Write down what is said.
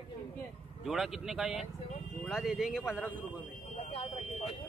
जोड़ा कितने का है? जोड़ा दे देंगे 1500 रुपये में.